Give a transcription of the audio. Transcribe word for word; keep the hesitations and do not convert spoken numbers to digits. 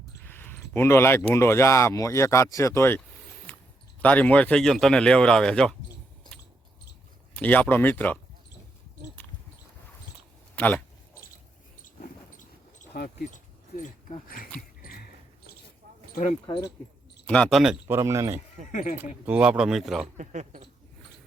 ભૂંડો લાયક ભૂંડો જા, મો- એક હાથ છે તોય તારી મોર થઈ ગયો ને તને લેવરાવે. જો, એ આપણો મિત્ર. હાલે. હા, ભરમ ખાઈ રાખી. ના, તને જ, પરમને નહીં. તું આપણો મિત્ર.